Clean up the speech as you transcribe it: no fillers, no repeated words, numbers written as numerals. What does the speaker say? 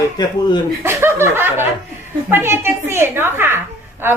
แต่ผู้อื่นลูกก็ได้ ประเทศจังสี่เนาะค่ะ